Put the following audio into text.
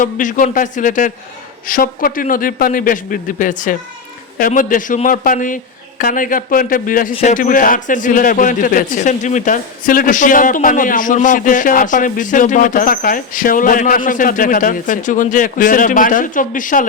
24 ঘন্টায় সিলেটের সবকটি নদীর পানি বেশ বৃদ্ধি পেয়েছে। এর মধ্যে সুরমার পানি কানাইঘাট পয়েন্টে 82 সেন্টিমিটার, 8 সেন্টিমিটার বৃদ্ধি পেয়েছে সেন্টিমিটার। সিলেটের প্রধানতম নদী সুরমা ও কুশিয়ারার পানি বৃদ্ধি অব্যাহত থাকায় শেওলা 51 সেন্টিমিটার, ফেঞ্চুগঞ্জে 21 সেন্টিমিটার। 24 সালে।